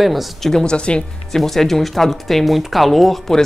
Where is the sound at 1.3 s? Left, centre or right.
Centre.